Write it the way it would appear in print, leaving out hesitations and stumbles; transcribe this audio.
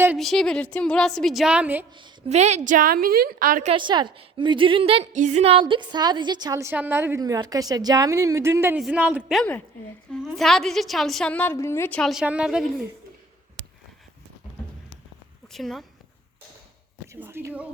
Bir şey belirteyim. Burası bir cami ve caminin arkadaşlar müdüründen izin aldık. Sadece çalışanları bilmiyor arkadaşlar. Caminin müdüründen izin aldık, değil mi? Evet. Sadece çalışanlar bilmiyor. Çalışanlar da bilmiyor. Bu kim lan? Biri var.